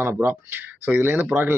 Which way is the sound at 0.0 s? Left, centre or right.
Right.